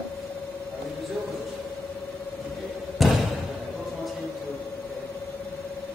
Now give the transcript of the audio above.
I will do the opposite. Okay? I don't want him to, okay.